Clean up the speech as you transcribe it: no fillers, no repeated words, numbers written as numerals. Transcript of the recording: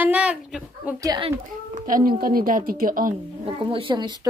Anak, huwag dyan. Saan yung kanidati dyan? Huwag mo isang.